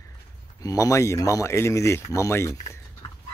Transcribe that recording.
Mama yiyin, mama, elimi değil, mama yiyin.